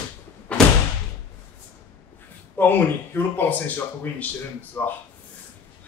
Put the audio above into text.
主にヨーロッパの選手は得意にしてるんですが。